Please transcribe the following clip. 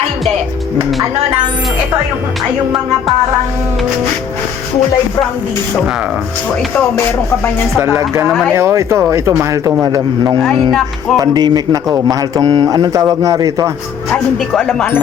Ay, hindi. Ano nang, ito yung mga parang kulay brown dito. O ito, meron ka ba niyan sa bahay? Talaga naman eh. Oh, ito mahal to, madam. Nung Ay, nako. pandemic na ko, mahal tong anong tawag nga rito ah? Ay, hindi ko alam ano.